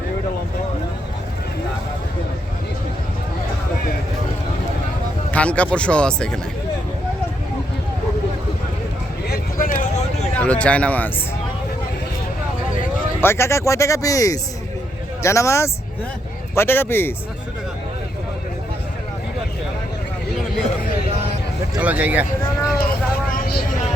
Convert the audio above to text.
থান কাপড় সহ আছে এখানে। হলো জায়নামাজ। ওই কাকা, কয় টাকা পিস জায়নামাজ? কয় টাকা পিস? চলো জায়গা।